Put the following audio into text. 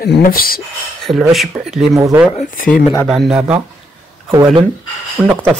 نفس العشب اللي موضوع في ملعب عنابة أولا. والنقطة.